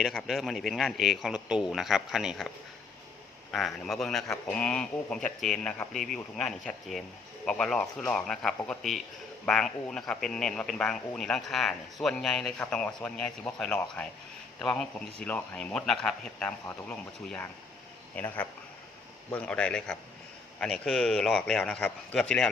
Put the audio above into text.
เด้อครับเด้อมันนี่เป็นงานเอของรถตู้นะครับคันนี้ครับ เดี๋ยวมาเบิ่งนะครับ ผมอู้ผมชัดเจนนะครับรีวิวทุกงานนี่ชัดเจน บอกว่าลอกคือลอกนะครับ ปกติบางอู่นะครับ เป็นเน้นว่าเป็นบางอู่นี่หลังคานี่ส่วนใหญ่เลยครับต้องว่าส่วนใหญ่สิบ่ค่อยลอกให้แต่ว่าของผมสิลอกให้หมดนะครับเฮ็ดตามข้อตกลงบ่ซุอย่าง นี่นะครับ เบิ่งเอาได้เลยครับ อันนี้คือลอกแล้วนะครับ เกือบสิแล้ว